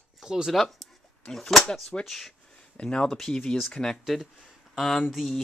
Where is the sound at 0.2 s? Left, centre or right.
Centre.